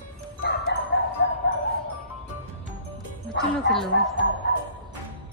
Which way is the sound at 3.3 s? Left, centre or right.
Centre.